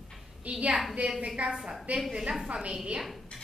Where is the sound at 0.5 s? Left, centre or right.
Right.